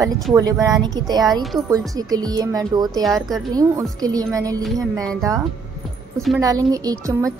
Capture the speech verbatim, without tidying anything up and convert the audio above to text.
पहले छोले बनाने की तैयारी, तो कुलचे के लिए मैं डो तैयार कर रही हूँ। उसके लिए मैंने ली है मैदा, उसमें डालेंगे एक चम्मच।